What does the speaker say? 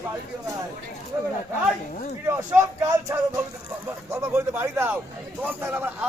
অসব কাল ছাড়ো ধর্ম করিতে বাড়ি দাও, তোমার তাহলে আমার।